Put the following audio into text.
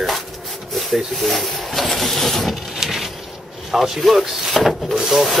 That's basically how she looks when it's all said.